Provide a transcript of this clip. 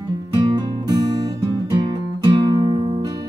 (no speech)